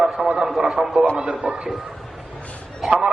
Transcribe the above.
সমাধান করা সম্ভব আমাদের পক্ষে। আমার।